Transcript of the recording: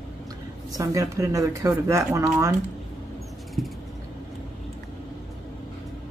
So I'm going to put another coat of that one on.